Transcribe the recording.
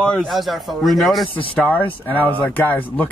That was our photo. We noticed the stars, and I was like, guys, look.